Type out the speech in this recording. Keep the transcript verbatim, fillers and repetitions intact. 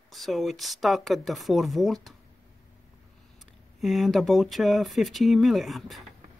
So it's stuck at the four volt and about uh, fifty milliamp.